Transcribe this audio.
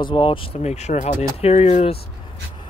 As well, just to make sure how the interior is.